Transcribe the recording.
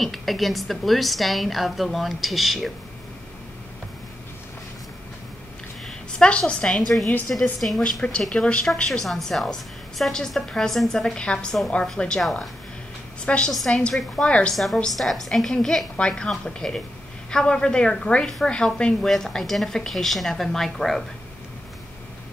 Against the blue stain of the lung tissue. Special stains are used to distinguish particular structures on cells, such as the presence of a capsule or flagella. Special stains require several steps and can get quite complicated. However, they are great for helping with identification of a microbe.